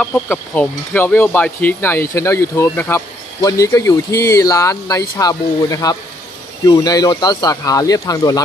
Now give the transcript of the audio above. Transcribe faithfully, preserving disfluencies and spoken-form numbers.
พบกับผม Travel by Teak ใน Channel YouTube นะครับ วันนี้ก็อยู่ที่ร้านไนท์ชาบูนะครับ อยู่ในโลตัสสาขาเลียบทางด่วนราม